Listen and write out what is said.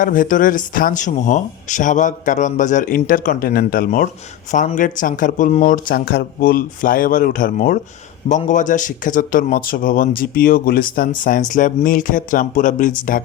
ভেতরের স্থানসমূহ শাহবাগ কারওয়ান বাজার ইন্টারকন্টিনেন্টাল মোড়, ফার্মগেট চাংখারপুল মোড়, চাংখারপুল ফ্লাইওভারে ওঠার মোড়, বঙ্গবাজার শিক্ষাচত্বর, মৎস্য ভবন, GPO, Gulistan science lab, Nilkhet, Rampura bridge, Dhaka.